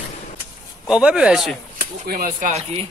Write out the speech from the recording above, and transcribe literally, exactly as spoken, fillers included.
Qual foi, Pivete? Vou correr mais carro aqui.